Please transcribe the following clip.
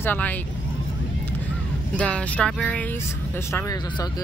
I like the strawberries. The strawberries are so good.